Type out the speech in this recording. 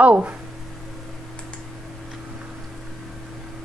Oh.